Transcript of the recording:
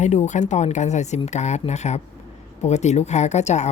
ให้ดูขั้นตอนการใส่ซิมการ์ดนะครับ ปกติลูกค้าก็จะเอา